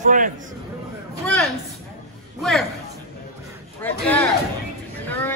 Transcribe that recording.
Friends. Friends? Where? Right there. In the ring.